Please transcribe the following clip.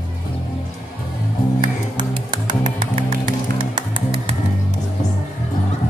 (no speech)